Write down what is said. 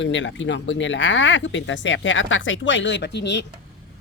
บิ่งเนี่ยล่ะพี่น้อง เบิ่งเนี่ยล่ะ คือเป็นตาแซ่บแท้ เอาตักใส่ถ้วยเลยบัดทีนี้